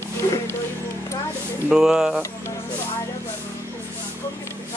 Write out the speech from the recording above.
Dua.